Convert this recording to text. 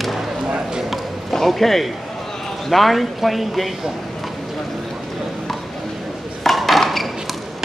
Okay, 9 playing game point.